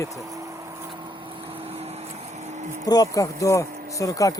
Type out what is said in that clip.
В пробках до 40.